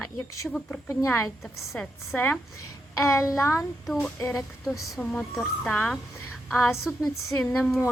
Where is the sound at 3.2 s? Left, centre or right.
Left.